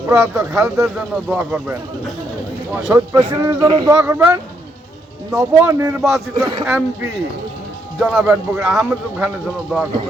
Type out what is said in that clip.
প্রয়াত খালেদের জন্য দোয়া করবেন, শহীদ প্রেসিডেন্টের জন্য দোয়া করবেন, নবনির্বাচিত এমপি জনাব অ্যাডভোকেট আহমেদ খানের জন্য দোয়া করবেন।